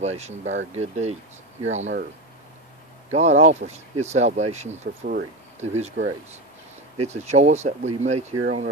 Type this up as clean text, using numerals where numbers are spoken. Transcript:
Salvation by our good deeds here on earth. God offers His salvation for free through His grace. It's a choice that we make here on